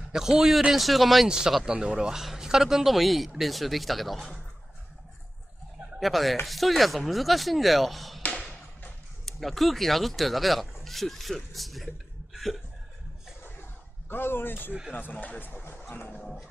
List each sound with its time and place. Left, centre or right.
0.1 s speech: centre
5.9 s speech: centre
9.2 s speech: centre
12.4 s chuckle: centre
14.0 s speech: left
16.2 s speech: centre